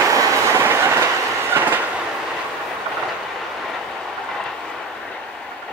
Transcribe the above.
(no speech)